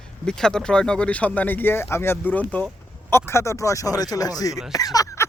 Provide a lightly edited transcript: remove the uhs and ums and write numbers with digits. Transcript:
বিখ্যাত ট্রয় নগরী সন্ধানে গিয়ে আমি আর দুরন্ত অখ্যাত ট্রয় শহরে চলে আসছি।